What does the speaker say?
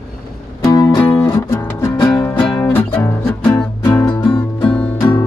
(no speech)